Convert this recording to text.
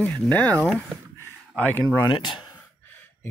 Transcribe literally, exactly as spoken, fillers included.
Now I can run it.